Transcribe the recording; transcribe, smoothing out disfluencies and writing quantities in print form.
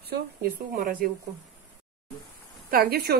Все, несу в морозилку. Так, девчонки.